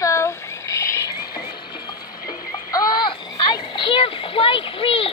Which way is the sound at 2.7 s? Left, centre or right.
Left.